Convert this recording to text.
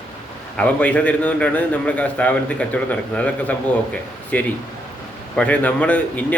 അവൻ പൈസ തരുന്നതുകൊണ്ടാണ് നമ്മൾ സ്ഥാപനത്തിൽ കച്ചവടം നടക്കുന്നത്. അതൊക്കെ സംഭവം ഓക്കെ, ശരി. പക്ഷേ നമ്മൾ ഇന്ന